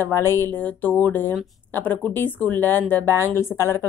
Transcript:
வளையல், தோடு, அப்புறம் குட்டீஸ்க்குள்ள இந்த பேங்கிள்ஸ் கலர்.